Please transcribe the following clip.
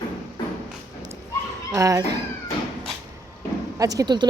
আর আজকে তুলতুল।